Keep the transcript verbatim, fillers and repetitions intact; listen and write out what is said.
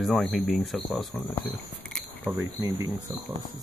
Doesn't like me being so close, one of the two. Probably me being so close.